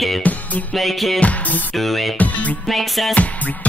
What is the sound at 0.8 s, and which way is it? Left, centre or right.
Speech, centre.